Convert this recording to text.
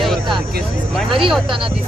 होता, खरी होताना दिसते.